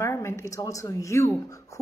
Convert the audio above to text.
Environment, it's also you.